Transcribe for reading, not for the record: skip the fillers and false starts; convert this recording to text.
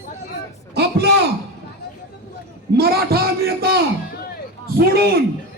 आपला मराठा नेता सोडून.